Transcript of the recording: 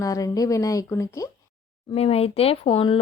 వినాయకునికి. మేమైతే ఫోన్లో.